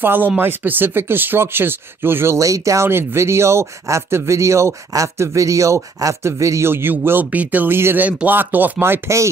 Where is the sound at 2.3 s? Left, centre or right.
Right.